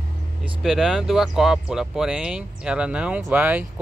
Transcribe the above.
Esperando a cópula, porém ela não vai.